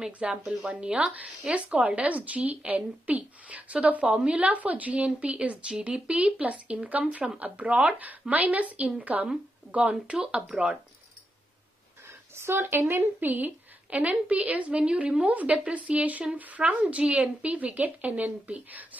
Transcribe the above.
Example 1 year is called as GNP. So the formula for GNP is GDP plus income from abroad minus income gone to abroad. So NNP is when you remove depreciation from GNP, we get NNP.